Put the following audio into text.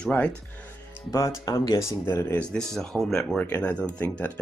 Right, but I'm guessing that it is. This is a home network, and I don't think that